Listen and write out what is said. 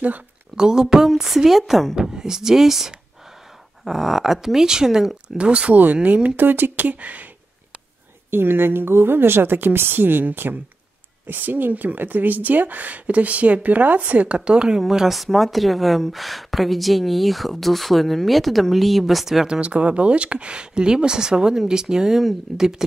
Голубым цветом здесь отмечены двуслойные методики, именно не голубым, даже а таким синеньким. Синеньким это везде, это все операции, которые мы рассматриваем, проведение их двуслойным методом, либо с твердой мозговой оболочкой, либо со свободным десневым.